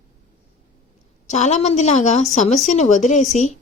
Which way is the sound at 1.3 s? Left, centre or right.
Left.